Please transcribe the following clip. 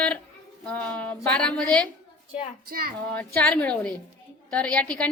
12मध्ये 4 मिळवले. तर या ठिकाणी.